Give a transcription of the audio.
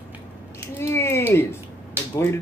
Jeez. I glued it.